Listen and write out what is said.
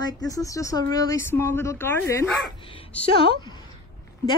Like, this is just a really small little garden. So